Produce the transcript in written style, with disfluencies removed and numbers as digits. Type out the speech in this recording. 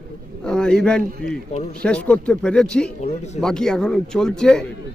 Event শেষ করতে পেরেছি, বাকি এখনও চলছে।